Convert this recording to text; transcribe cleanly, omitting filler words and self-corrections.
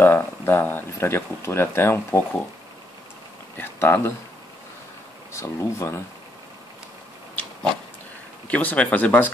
Da Livraria Cultura é até um pouco apertada, essa luva, né? Bom, o que você vai fazer basicamente